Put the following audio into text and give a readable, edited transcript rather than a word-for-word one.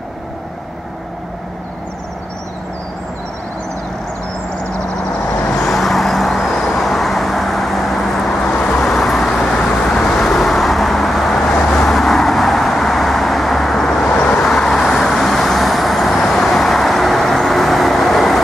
(no speech)